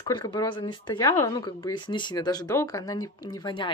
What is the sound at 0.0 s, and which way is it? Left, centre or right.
Speech, centre.